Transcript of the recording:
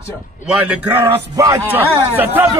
Ouais, le grand Rasbash. C'est très bien.